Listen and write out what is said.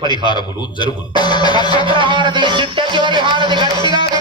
పరిహారములు జరుగును. నక్షత్ర హారతి, చిట్ట చివరి హారతి గట్టిగా.